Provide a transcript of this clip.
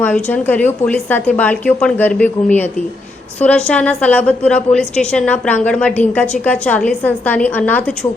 આયોજન કર્યું. પોલીસ સાથે બાળકીઓ પણ ગરબે ઘૂમી હતી. સુરત શહેરના સલાબતપુરા પોલીસ સ્ટેશનના પ્રાંગણમાં ઢીંકાચીકા ચાર્લી સંસ્થાની અનાથ છોકરીઓ.